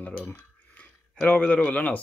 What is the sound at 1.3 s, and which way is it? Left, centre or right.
Speech, left.